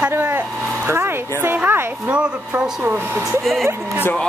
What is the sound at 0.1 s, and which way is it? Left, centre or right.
Vehicle, right.